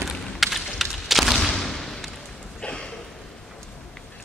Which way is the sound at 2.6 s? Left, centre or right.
Left.